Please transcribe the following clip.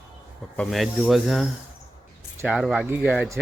પપ્પા મેચ જોવા છે. 4 વાગી ગયા છે.